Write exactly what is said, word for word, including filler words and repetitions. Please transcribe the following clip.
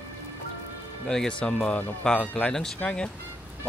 Gonna get some uh, នំប៉ាវកន្លែងហ្នឹងឆ្ងាញ់ហ៎។